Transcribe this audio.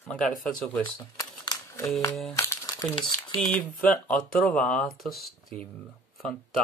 Magari faccio questo. E quindi Steve, ho trovato Steve. Fantastico.